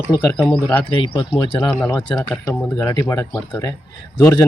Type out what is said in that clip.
ಮಕ್ಕಳು ಕರ್ಕೊಂಬಂದು ರಾತ್ರಿ 20-30 ಜನ, 40 ಜನ ಕರ್ಕೊಂಬಂದು ಗಲಾಟೆ ಮಾಡೋಕೆ ಮಾಡ್ತಾರೆ. ದೌರ್ಜನ್ಯ.